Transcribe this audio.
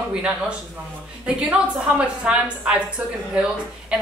Hungry, not nauseous no more. Like, you know how much times I've taken pills and